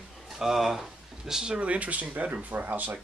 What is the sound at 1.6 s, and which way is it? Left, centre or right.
Speech, right.